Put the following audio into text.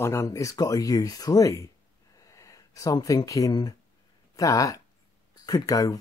It's got a U3. So I'm thinking that could go